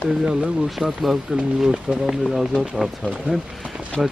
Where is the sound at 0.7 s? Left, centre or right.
Centre.